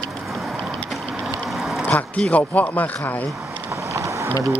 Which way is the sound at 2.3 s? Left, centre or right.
Left.